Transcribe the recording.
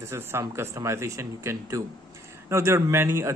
This is some customization you can do. Now there are many